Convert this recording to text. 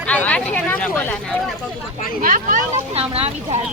આ ગાંઠિયા નાખો ઓલાના. ના, કોઈ નથી, હમણાં આવી જાય.